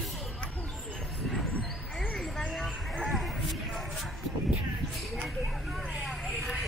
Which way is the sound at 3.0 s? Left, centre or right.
Centre.